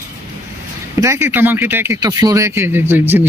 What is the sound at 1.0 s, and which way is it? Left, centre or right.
Speech, centre.